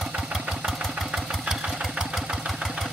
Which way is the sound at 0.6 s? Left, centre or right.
Centre.